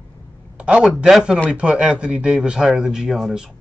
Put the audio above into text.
I would definitely put Anthony Davis higher than Giannis.